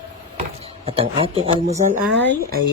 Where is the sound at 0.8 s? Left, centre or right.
Right.